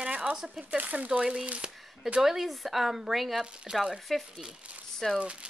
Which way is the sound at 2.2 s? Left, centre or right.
Centre.